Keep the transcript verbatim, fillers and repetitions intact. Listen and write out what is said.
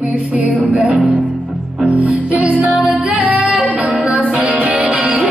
Me feel better. There's not a day I'm not thinking of you.